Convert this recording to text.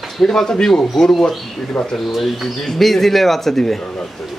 এটা বাচ্চা দিব, গরু এটি বাচ্চা দিব, বীজ দিলে বাচ্চা দিবে।